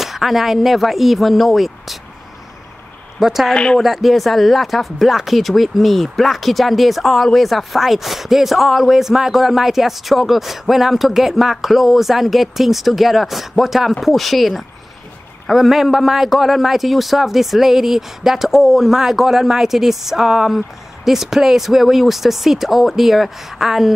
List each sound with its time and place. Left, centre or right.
0.0 s a man's voice: centre
3.2 s a man's voice: centre
3.5 s speech: centre
3.8 s a man's voice: centre